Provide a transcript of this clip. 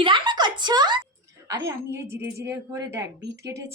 রান্না করছো? আরে আমি এই জিরে জিরে করে দেখ বিট কেটেছি।